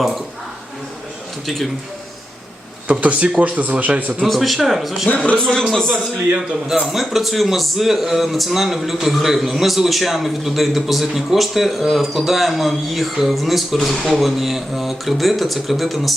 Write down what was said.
Банку. Тут тільки Тобто всі кошти залишаються тут. Ну, звичайно. Ми працюємо з клієнтами. Да, ми працюємо з національною валютою гривнею. Ми залучаємо від людей депозитні кошти, вкладаємо їх в низькоризиковані кредити. Це кредити.